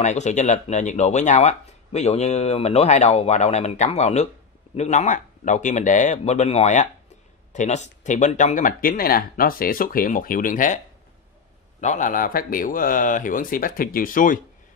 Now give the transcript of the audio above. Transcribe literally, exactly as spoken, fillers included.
Này có sự chênh lệch nhiệt độ với nhau á. Ví dụ như mình nối hai đầu và đầu này mình cắm vào nước nước nóng á, đầu kia mình để bên bên ngoài á, thì nó thì bên trong cái mạch kín này nè nó sẽ xuất hiện một hiệu điện thế. Đó là là phát biểu uh, hiệu ứng Seebeck theo chiều xuôi.